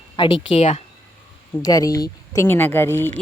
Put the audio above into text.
ಅಡಿಕೆಯ ಗರಿ, ತೆಂಗಿನ ಗರಿ.